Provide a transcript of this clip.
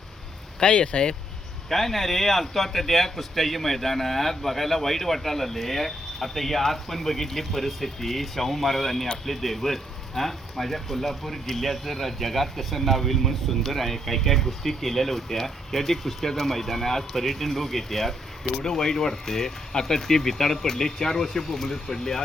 काय आहे साहेब? काय नाही रे, आलतो आता त्या कुस्त्याच्या मैदानात बघायला. वाईट वाटायला लागले आता. ही आज पण बघितली परिस्थिती. शाहू महाराजांनी आपले दैवत, हां, माझ्या कोल्हापूर जिल्ह्याचं जगात कसं नाव होईल म्हणून सुंदर आहे. काही काही गोष्टी केलेल्या होत्या त्या. ते कुस्त्याचं मैदान आहे, आज पर्यटन लोक येतात, एवढं वाईट वाटतंय. आता ते भिताड पडले, 4 वर्ष बोंबलत पडले. आज.